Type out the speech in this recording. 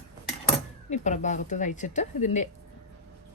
ഇപ്പുറ ഭാഗത്ത് തയ്ച്ചിട്ട് ഇതിന്റെ.